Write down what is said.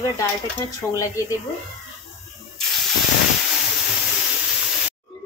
এবার ডালটা এখানে ছোঁক লাগিয়ে দেবো।